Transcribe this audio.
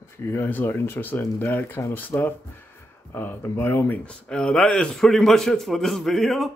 If you guys are interested in that kind of stuff, then by all means. That is pretty much it for this video.